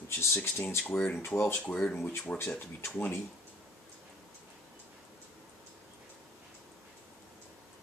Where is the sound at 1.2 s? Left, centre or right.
Left.